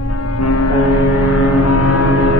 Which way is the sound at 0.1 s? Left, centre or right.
Left.